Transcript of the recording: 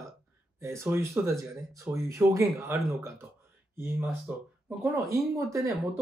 そういう人たちがね、そういう表現があるのかと言いますと、この隠語ってね、もと